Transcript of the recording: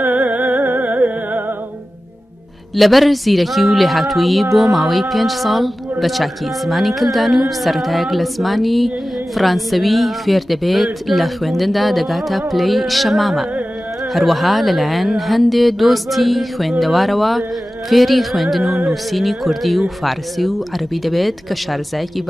لەبەر زیرەکی و لێهاتوویی بۆ ماوەی 5 ساڵ بە چاکی زمانی کلدانی و سەرەتایەک لە زمانی فڕانسەوی فێر دەبێت، لە خوێندندا دەگاتە پلەی شەمامە. هەروەها لەلایەن هەندێ دۆستی خوێندەوارەوە فێری خوێندن و نووسینی کوردی و فارسی و عەرەبی دەبێت کە شارەزایەکی.